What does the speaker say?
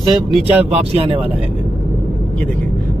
से नीचे वापसी आने वाला है। ये देखें।